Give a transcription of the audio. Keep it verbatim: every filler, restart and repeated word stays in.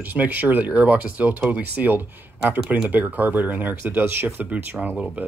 Just make sure that your airbox is still totally sealed after putting the bigger carburetor in there, because it does shift the boots around a little bit.